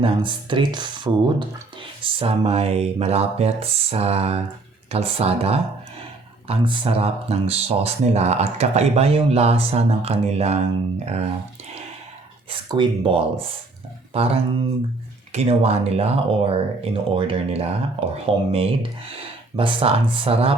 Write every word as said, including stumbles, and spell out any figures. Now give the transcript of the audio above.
Ng street food sa may malapit sa kalsada. Ang sarap ng sauce nila at kakaiba yung lasa ng kanilang uh, squid balls. Parang ginawa nila or in-order nila or homemade. Basta ang sarap.